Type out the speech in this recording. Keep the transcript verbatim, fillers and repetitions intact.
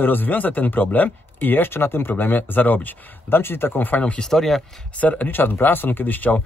Rozwiązać ten problem i jeszcze na tym problemie zarobić. Dam Ci taką fajną historię. Sir Richard Branson kiedyś chciał